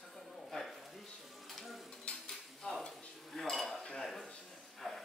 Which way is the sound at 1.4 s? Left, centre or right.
Centre.